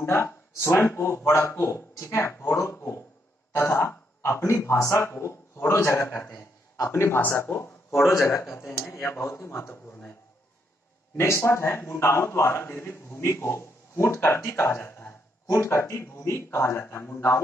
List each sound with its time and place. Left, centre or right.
0.0 s speech: left
6.0 s a man's voice: left
6.8 s speech: left
7.4 s a man's voice: left
8.1 s a man's voice: left
11.1 s speech: left
14.9 s a sound: left
15.5 s speech: left